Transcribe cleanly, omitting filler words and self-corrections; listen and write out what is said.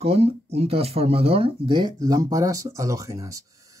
con un transformador de lámparas halógenas.